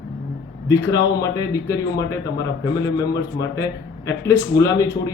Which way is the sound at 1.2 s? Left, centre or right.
Centre.